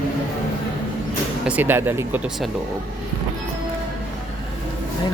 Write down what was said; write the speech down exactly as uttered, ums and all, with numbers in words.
Kasi dadalhin ko to sa loob. Ay.